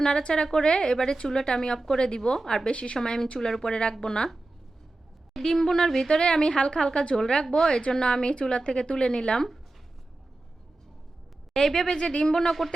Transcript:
নাড়াচাড়া করে এবারে চুলাটা আমি অফ করে দিব, আর বেশি সময় আমি চুলার উপরে রাখবো না। ডিম বোনার ভিতরে আমি হালকা হালকা ঝোল রাখবো, এই জন্য আমি চুলা থেকে তুলে নিলাম। এইভাবে যে ডিম বোনা করতে